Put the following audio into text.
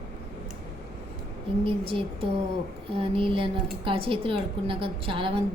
ఎంగిలి చేత్తో నీళ్ళను చేతులు కడుక్కున్నాక చాలామంది.